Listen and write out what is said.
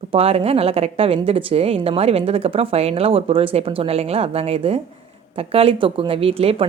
இப்போ பாருங்கள், நல்லா கரெக்டாக வெந்துடுச்சு. இந்த மாதிரி வெந்ததுக்கப்புறம் ஃபைனலாக ஒரு பொருள் சேர்ப்பேன்னு சொன்னேன் இல்லைங்களா, அதாங்க இது தக்காளி தொக்குங்க. வீட்டிலே.